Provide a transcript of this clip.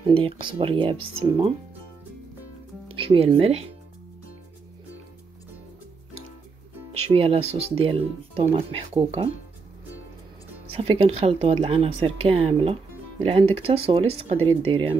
عندي قزبر يابس تما، شوية الملح، شوية la sauce ديال الطوماط محكوكه. صافي كنخلطوا هاد العناصر كاملة. الا عندك حتى صوليس تقدري ديريها.